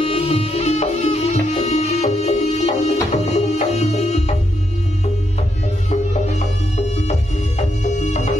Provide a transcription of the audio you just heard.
(no speech)